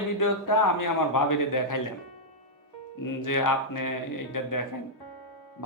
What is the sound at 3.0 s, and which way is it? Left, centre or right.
Speech, left.